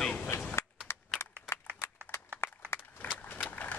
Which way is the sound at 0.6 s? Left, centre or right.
Left.